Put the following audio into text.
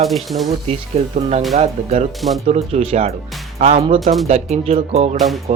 విష్ణువు తీసుకెళ్తుండగా గరుత్మంతుడు చూశాడు. ఆ అమృతం దక్కించుకోవడం.